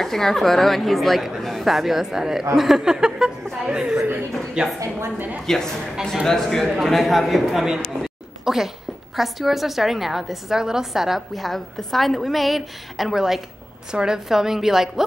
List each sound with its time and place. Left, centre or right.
0.0 s a woman's voice: centre
5.5 s a woman's voice: centre
8.0 s a sound: centre
9.1 s a woman's voice: centre